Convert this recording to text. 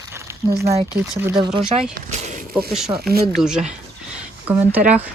Не знаю, який це буде врожай. Поки що не дуже. В коментарях.